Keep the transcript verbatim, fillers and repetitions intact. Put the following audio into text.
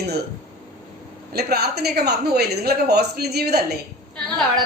അല്ലെ, പ്രാർത്ഥനയൊക്കെ മറന്നുപോയില്ലേ? നിങ്ങളൊക്കെ ഹോസ്റ്റൽ ജീവിതല്ലേ? ഞങ്ങളവിടെ.